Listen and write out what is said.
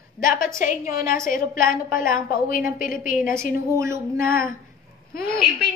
Dapat sa inyo, nasa eroplano pa lang, pauwi ng Pilipinas, sinuhulog na.